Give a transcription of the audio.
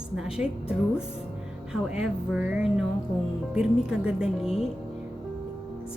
Naa siya truth. However, no, kung pirmi ka gadali.